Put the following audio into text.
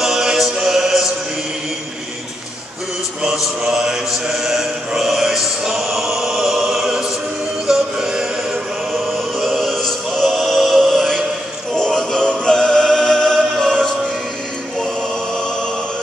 Night's last gleaming, whose broad stripes and bright stars through the perilous fight o'er the ramparts we watched.